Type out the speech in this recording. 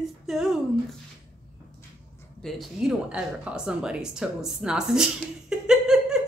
Stones. Bitch, you don't ever call somebody's toes sausages.